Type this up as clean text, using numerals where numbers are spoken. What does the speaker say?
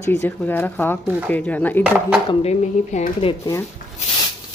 चीज़ें वगैरह खा खू के जो है ना इधर ही कमरे में ही फेंक देते हैं।